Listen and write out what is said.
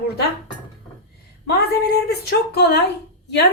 Burada. Malzemelerimiz çok kolay. Yarım